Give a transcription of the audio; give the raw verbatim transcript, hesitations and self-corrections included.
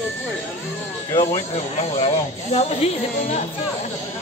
Quedó bonito ese poblado grabado. Sí, se.